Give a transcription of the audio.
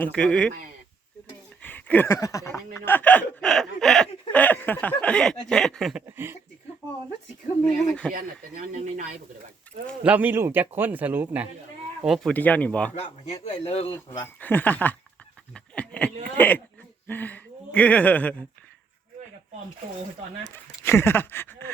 คือ แม่ แต่ยังน้อยๆ สิคือพ่อแล้วสิคือแม่ แม่มันเขียนน่ะ แต่ยังน้อยๆ บ่ก็ได้ว่า เรามีลูกจักคนสรุปนะ โอ้ ผู้เดียวนี่บ่ ละมาเนี่ยเอื้อยเลิงว่า คือ เอื้อยกับปลอมโตตอนนั้น